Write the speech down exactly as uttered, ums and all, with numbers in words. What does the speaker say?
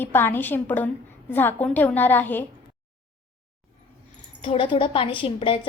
पाणी शिंपडून झाकून ठेवणार आहे. थोडं थोडं पाणी शिंपडायचं.